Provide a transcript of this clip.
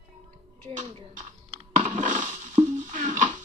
Ginger.